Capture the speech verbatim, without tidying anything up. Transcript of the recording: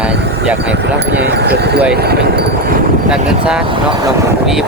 อยากให้ผู้หลักผู้ใหญ่ช่วยช่วยทางด้านเงินซ่านเนาะน้องบุรี.